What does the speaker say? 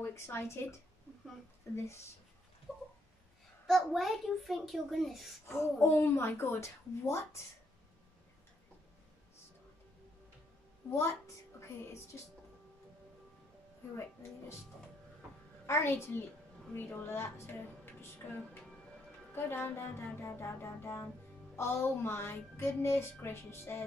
Excited for this. But where do you think you're going to spawn? Oh my god, what? What? Okay, it's just... Okay, wait, let me just... I don't need to read all of that, so just go down, down, down, down, down, down, down. Oh my goodness gracious, there's